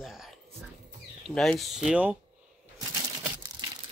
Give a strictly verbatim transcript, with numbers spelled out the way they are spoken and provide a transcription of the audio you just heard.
That. Nice seal.